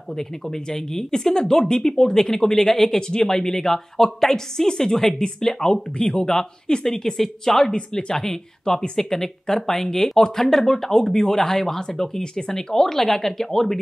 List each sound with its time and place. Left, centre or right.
0.1 s speech: centre
3.0 s speech: left
7.7 s speech: left
8.1 s speech: centre
12.2 s speech: left